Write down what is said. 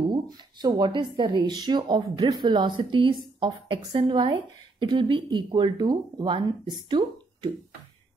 So what is the ratio of drift velocities of x and y? It will be equal to 1:2.